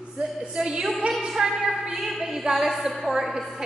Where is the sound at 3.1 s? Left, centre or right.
Centre.